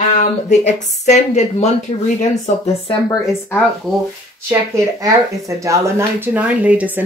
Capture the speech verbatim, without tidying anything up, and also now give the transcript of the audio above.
Um, the extended monthly readings of December is out. Go check it out. It's a dollar ninety-nine, ladies and